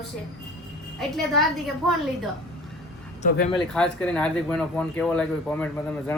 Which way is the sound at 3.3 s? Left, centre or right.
Centre.